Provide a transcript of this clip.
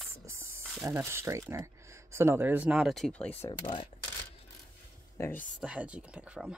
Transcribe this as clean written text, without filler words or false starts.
And a straightener. So no, there is not a two-placer, but there's the heads you can pick from.